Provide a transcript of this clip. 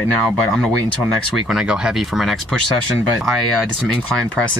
Now, but I'm gonna wait until next week when I go heavy for my next push session. But I did some incline presses.